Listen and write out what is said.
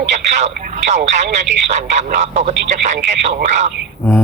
จะเข้าสองครั้งนะที่ฝันสามรอบปกติจะฝันแค่สองรอบ อ๋อ